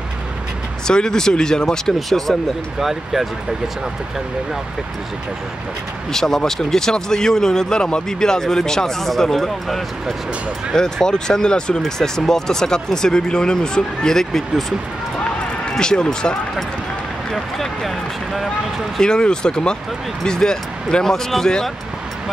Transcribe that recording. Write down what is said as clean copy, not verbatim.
Söyledi söyleyeceğine başkanım, söz sende. Bugün galip gelecekler. Geçen hafta kendilerini affettirecekler çocuklar. İnşallah başkanım. Geçen hafta da iyi oyun oynadılar ama biraz böyle bir şanssızlıklar oldu. Kaçırdılar. Evet Faruk, sen neler söylemek istersin? Bu hafta sakatlığın sebebiyle oynamıyorsun. Yedek bekliyorsun. Bir şey olursa. Takım yapacak yani, bir şeyler yapmaya çalışacak. İnanıyoruz takıma. Tabii. Biz de Remax Kuzey'e.